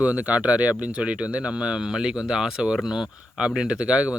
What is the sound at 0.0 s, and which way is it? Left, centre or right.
Speech, right.